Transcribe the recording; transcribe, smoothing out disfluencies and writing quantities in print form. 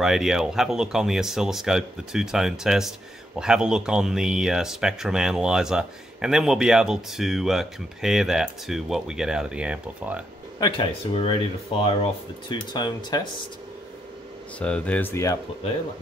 Radio. We'll have a look on the oscilloscope, the two-tone test. We'll have a look on the spectrum analyzer, and then we'll be able to compare that to what we get out of the amplifier. Okay, so we're ready to fire off the two-tone test. So there's the output there. Let